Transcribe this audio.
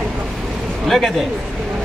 Look at this.